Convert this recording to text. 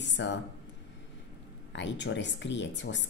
Aici o rescrieți, o.